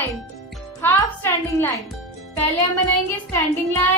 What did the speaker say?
Half standing line. पहले हम बनाएंगे स्टैंडिंग लाइन।